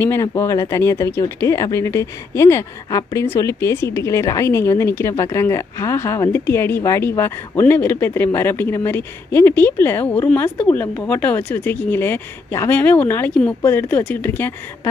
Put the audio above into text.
இனிமேல் நான் போகலை, தனியாக தவிக்க விட்டுட்டு அப்படின்னுட்டு ஏங்க அப்படின்னு சொல்லி பேசிக்கிட்டு இருக்கலே ராகினி அங்கே வந்து நிற்கிற பார்க்குறாங்க. ஆஹா வந்துட்டியாடி, வாடி வா, ஒன்றை வெறுப்பேத்துறேன் பாரு அப்படிங்கிற மாதிரி. எங்கள் டீப்பில் ஒரு மாதத்துக்குள்ள ஃபோட்டோ வச்சு வச்சுருக்கீங்களே, அவன் அவன் ஒரு நாளைக்கு 30 எடுத்து வச்சுக்கிட்டு இருக்கேன்.